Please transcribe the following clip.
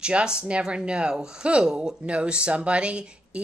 Just never know who knows somebody.